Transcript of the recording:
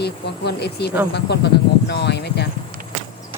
บางคน FC เพิ่นบางคนเพิ่นก็งบน้อยแม่จ้ะ